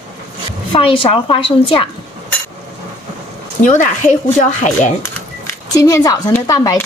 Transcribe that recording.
放一勺花生酱，扭点黑胡椒、海盐。今天早上的蛋白。